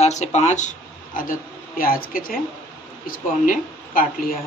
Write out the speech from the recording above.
4 से 5 अदद प्याज के थे, इसको हमने काट लिया है।